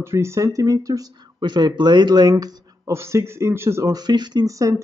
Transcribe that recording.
3 cm with a blade length of 6 inches or 15 cm.